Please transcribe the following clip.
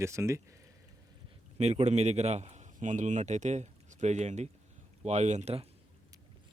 చేస్తుంది. మీరు కూడా మీ దగ్గర మందులు ఉన్నట్టయితే స్ప్రే చేయండి. వాయు యంత్ర.